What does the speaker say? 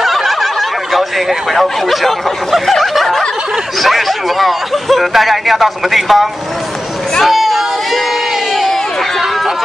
很高兴可以回到故乡。10月15号，大家一定要到什么地方？